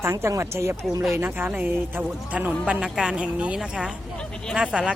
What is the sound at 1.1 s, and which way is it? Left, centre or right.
Speech, right.